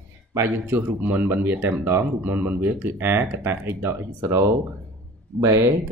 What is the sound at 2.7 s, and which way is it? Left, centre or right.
Speech, right.